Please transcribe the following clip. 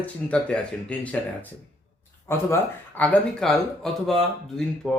চিন্তাতে আছেন, টেনশনে আছেন, অথবা আগামীকাল অথবা দুদিন পর।